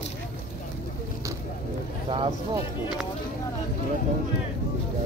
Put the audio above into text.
Záznaku.